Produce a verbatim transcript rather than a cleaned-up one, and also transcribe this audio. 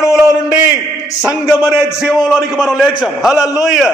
నుండి సంఘం అనే జీవంలోనికి మనం లేచాం. హల్లెలూయా.